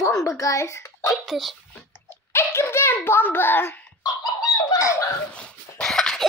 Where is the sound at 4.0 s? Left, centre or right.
Left.